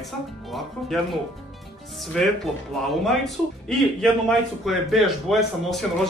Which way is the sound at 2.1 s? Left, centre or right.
Centre.